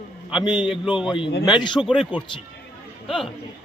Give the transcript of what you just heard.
আমি এগুলো ওই ম্যাজিক শো করেই করছি। হ্যাঁ।